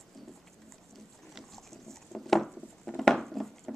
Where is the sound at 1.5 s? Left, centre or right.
Centre.